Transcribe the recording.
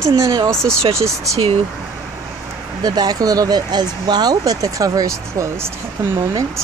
And then it also stretches to the back a little bit as well, but the cover is closed at the moment.